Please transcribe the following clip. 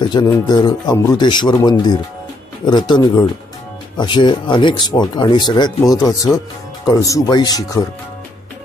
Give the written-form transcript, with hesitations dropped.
त्याच्यानंतर अमृतेश्वर मंदिर, रतनगड असे अनेक स्पॉट आणि सगळ्यात महत्त्वाचं कळसुबाई शिखर.